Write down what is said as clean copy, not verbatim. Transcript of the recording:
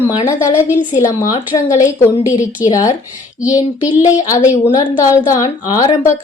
மனதளவில் சில மாற்றங்களை கொண்டிருக்கிறார். என் பிள்ளை அதை உணர்ந்தால்தான் ஆரம்ப.